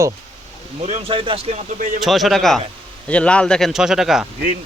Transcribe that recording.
মরিয়ম শাড়িতে আসলে মাত্র পেয়ে যাবেন 600 টাকা। এই যে লাল দেখেন 600 টাকা। গ্রিন।